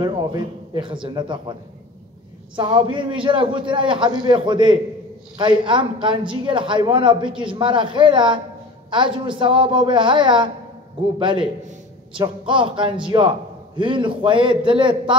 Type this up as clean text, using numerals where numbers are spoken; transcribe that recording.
آوید êxist cenneta xwe de. Sahabiyên wî jê re gotin ey Hebîbê Xwedê, qey em qencî gel heywana bikî ji me re xêr e, ecr û sewaba wê heye? Got belê. Çiqah qenciya hûn xweyê dilê.